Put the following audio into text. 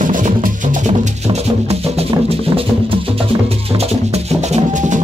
(no speech)